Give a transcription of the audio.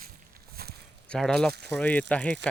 झाडाला फळं येत आहे.